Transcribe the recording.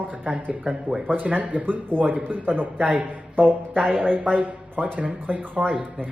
กับการเจ็บการป่วย เพราะฉะนั้นอย่าเพิ่งกลัวอย่าเพิ่งตระหนกใจตกใจอะไรไป เพราะฉะนั้นค่อยๆนะ